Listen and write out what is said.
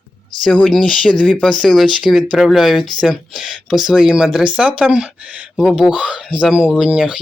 Сьогодні ще дві посилочки відправляються по своїм адресатам. В обох замовленнях.